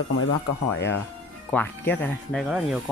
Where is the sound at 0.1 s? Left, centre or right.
Left.